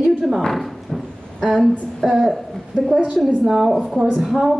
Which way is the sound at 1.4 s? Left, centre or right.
Centre.